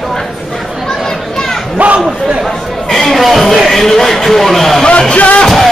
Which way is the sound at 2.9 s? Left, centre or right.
Centre.